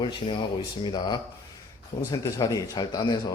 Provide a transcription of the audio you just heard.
진행하고 있습니다. 콘센트 자리 잘 따내서.